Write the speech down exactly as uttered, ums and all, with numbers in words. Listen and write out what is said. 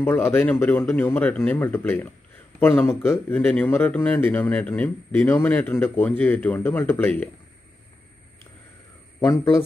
അപ്പോൾ അതേ നമ്പർ കൊണ്ട് ന്യൂമറേറ്ററിനെയും മൾട്ടിപ്ലൈ ചെയ്യണം. അപ്പോൾ നമുക്ക് ഇതിന്റെ ന്യൂമറേറ്ററിനെയും ഡിനോമിനേറ്ററിനെയും ഡിനോമിനേറ്ററിന്റെ കോഞ്ചുഗേറ്റ് കൊണ്ട് മൾട്ടിപ്ലൈ ചെയ്യാം. One plus.